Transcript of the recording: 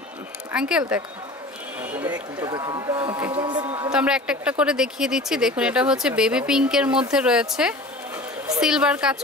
Uncle দেখো, ওকে, তো আমরা একটা একটা করে দেখিয়ে দিচ্ছি। দেখুন এটা হচ্ছে বেবি পিঙ্কের মধ্যে রয়েছে, সিলভার কাজ।